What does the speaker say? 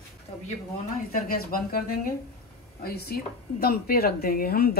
तो अब ये भगोना इधर गैस बंद कर देंगे और इसी दम पे रख देंगे हम।